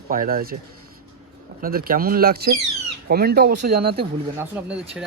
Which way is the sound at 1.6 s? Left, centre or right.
Right.